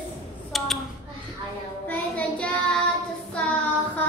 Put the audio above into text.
فإذا جاءت الصاخة.